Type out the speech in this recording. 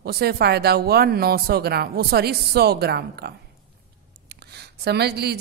उसे फ़ायदा हुआ 900 ग्राम, वो सॉरी 100 ग्राम का। समझ लीजिए।